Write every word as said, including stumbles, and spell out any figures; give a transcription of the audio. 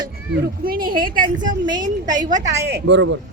रुक्मिणी हे त्यांचं मेन दैवत आहे. बरोबर.